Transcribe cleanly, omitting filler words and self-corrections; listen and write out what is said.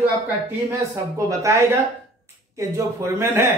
जो आपका टीम है सबको बताएगा कि जो फोरमैन है।